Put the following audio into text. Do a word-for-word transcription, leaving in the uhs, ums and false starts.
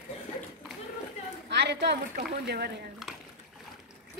अरे तो मुटका होऊन दे बरं.